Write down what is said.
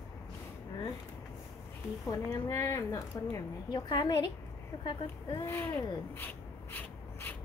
นะ ตีขนให้งามๆ เนาะ ขนงามเลย ยกขาแม่ดิ ยกขาก่อน เออ